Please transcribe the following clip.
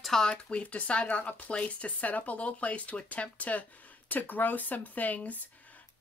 Talked, we've decided on a place to set up a little place to attempt to grow some things.